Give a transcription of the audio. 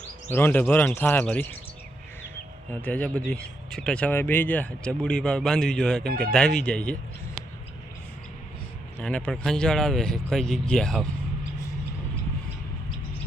રોંઢે ભરણ થાય વળી. અત્યારે બધી છૂટા છવાય બેસી જાય. ચબુડી બાંધવી જોઈએ, કેમ કે ધાવી જાય છે. આને પણ ખંજવાળ આવે છે કઈ જગ્યા હાવ.